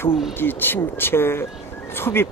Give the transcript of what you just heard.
경기 침체, 소비.